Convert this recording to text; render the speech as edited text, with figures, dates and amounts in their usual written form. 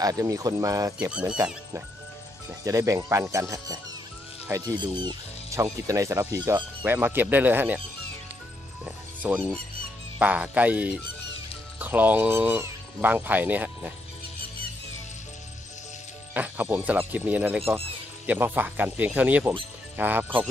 อาจจะมีคนมาเก็บเหมือนกันนะ จะได้แบ่งปันกันฮะนะ ใครที่ดูช่องกิตนัยสารพีก็แวะมาเก็บได้เลยฮะเนี่ย โซน ป่าใกล้ คลอง บางไผ่เนี่ยฮะนะ อ่ะครับผมสำหรับคลิปนี้นะเลยก็เก็บมาฝากกันเพียงเท่านี้ผมครับขอบคุณ